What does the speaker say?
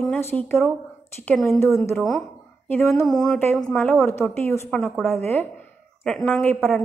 சீக்கிரம் சிக்கன் வெந்து வந்துடும். இது வந்து 3 டைமுக்கு மேலே ஒரு தொட்டி யூஸ் பண்ணக்கூடாது. நாங்கள் இப்போ.